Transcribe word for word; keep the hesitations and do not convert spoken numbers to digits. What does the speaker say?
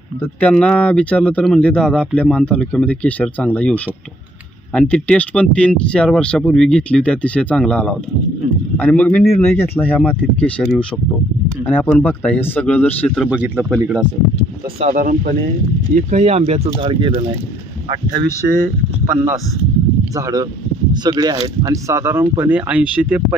तर त्यांना विचारलं तर म्हणले, दादा, आपल्या माण तालुक्यामध्ये केशर चांगला येऊ शकतो. आणि ती टेस्ट पण तीन चार वर्षापूर्वी घेतली होती, अतिशय चांगला आला होता. आणि मग मी निर्णय घेतला, ह्या मातीत केशर येऊ शकतो. आणि आपण बघता, हे सगळं जर क्षेत्र बघितलं पलीकडं असं, तर साधारणपणे एकही आंब्याचं झाड गेलं नाही. अठ्ठावीसशे पन्नास झाडं सगळे आहेत आणि साधारणपणे ऐंशी ते.